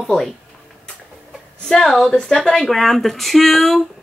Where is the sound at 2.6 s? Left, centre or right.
Centre.